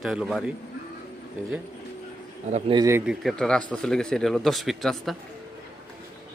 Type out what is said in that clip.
এটা হলো বাড়ি, এই যে। আর আপনি এই যে একদিক থেকে একটা রাস্তা চলে গেছে, এটা হলো 10 ফিট রাস্তা।